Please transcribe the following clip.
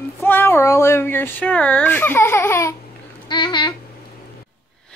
Flour all over your shirt. Uh-huh.